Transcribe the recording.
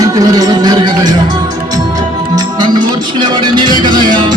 వారు ఎవరు లేరు కదయ్యా. నన్ను ఓర్చుకునేవాడు నీవే కదయ్యా.